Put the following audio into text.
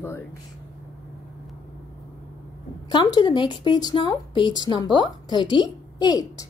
Words. Come to the next page now, page number 38.